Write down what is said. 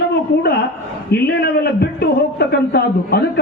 ಕೂಡ ಇಲ್ಲೇ ನಾವೆಲ್ಲ ಬಿಟ್ಟು ಹೋಗ್ತಕ್ಕಂಥದ್ದು. ಅದಕ್ಕೆ.